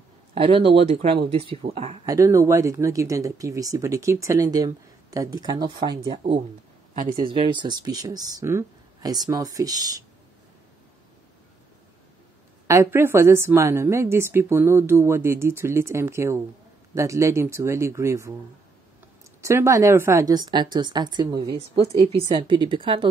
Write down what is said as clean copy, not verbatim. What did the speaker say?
I don't know what the crime of these people are. I don't know why they did not give them the PVC, but they keep telling them that they cannot find their own. And it is very suspicious. I smell fish. I pray for this man. Make these people not do what they did to late MKO that led him to early grave. Tinubu and El-Rufai are just actors acting movies. Both APC and PDP can't.